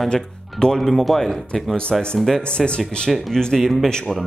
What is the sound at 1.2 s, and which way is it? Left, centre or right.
Speech, centre.